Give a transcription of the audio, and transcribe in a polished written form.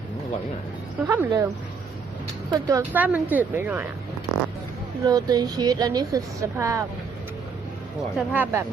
อร่อยไง รสชาติเหมือนเดิมส่วนตัวไส้มันจืดไปหน่อยอะโรตีชีสอันนี้คือสภาพ อร่อย สภาพแบบ